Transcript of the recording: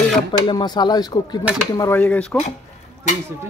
अब पहले मसाला इसको कितना सीटी मरवाइएगा इसको? 3 सीटी।